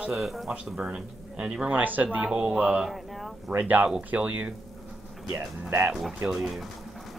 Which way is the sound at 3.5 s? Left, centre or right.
Right.